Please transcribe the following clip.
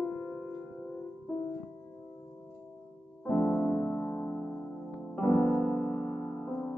(no speech)